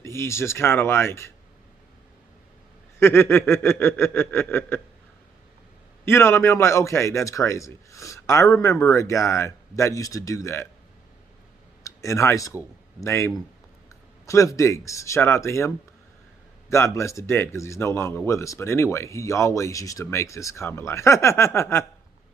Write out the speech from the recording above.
He's just kind of like, you know what I mean? I'm like, okay, that's crazy. I remember a guy that used to do that in high school named Cliff Diggs. Shout out to him. God bless the dead, because he's no longer with us. But anyway, he always used to make this comment like,